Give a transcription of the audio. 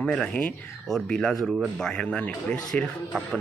में रहें और बिला ज़रूरत बाहर ना निकले, सिर्फ अपने।